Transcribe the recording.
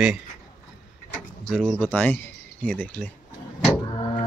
ज़रूर बताएं। ये देख लें।